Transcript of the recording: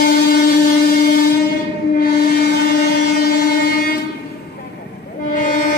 (no speech)